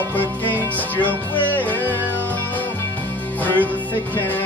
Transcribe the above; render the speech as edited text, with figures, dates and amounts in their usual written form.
Against your will, through the thick.